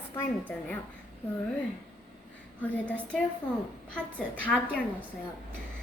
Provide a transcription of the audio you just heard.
슬라임 있잖아요. 그거를 거기에다 스티로폼 parts 다 띄워놨어요.